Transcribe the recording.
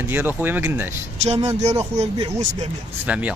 ديالو خويا ما قلناش. الثمن ديالو خويا البيع هو 700. 700.